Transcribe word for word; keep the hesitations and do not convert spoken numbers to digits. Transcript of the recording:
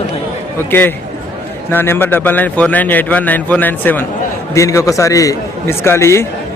Okay, నా number double nine four nine eight one nine four nine seven. దీనికి ఒకసారి miss call ఇయ్యి.